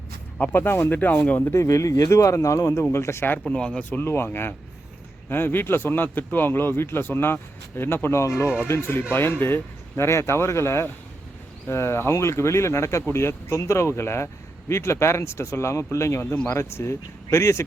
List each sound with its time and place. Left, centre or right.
0.3 s speech: left
1.5 s a man's voice: left
3.4 s speech: centre
4.0 s a man's voice: left
16.2 s speech: left
16.5 s a man's voice: left